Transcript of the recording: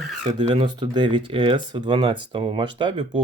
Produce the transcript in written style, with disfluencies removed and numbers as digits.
Це 99S в 12 масштабі.